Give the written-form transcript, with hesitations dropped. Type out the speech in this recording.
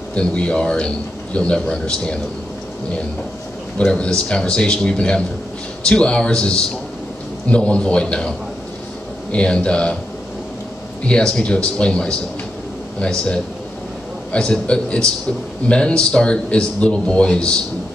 than we are, and you'll never understand them. And whatever this conversation we've been having for 2 hours is null and void now. And he asked me to explain myself. And I said, it's men start as little boys.